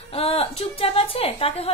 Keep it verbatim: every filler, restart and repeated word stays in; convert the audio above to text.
চুপচাপ আছে, তাকে।